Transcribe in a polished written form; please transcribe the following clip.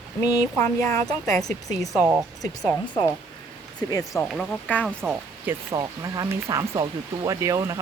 มีความยาวตั้งแต่ 14 ศอก 12 ศอก 11 ศอก แล้วก็ 9 ศอก 7 ศอกนะคะ มี 3 ศอกอยู่ตัวเดียวนะคะ